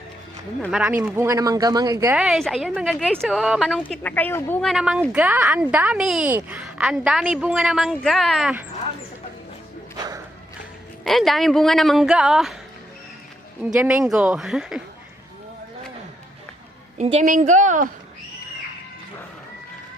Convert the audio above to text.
Maraming bunga ng mangga, mga guys. Ayan, mga guys, oh, manungkit na kayo. Bunga ng mangga. Ang dami. Ang dami bunga ng mangga. Ayan, daming bunga ng mangga, oh. Indian mango. Indian mango.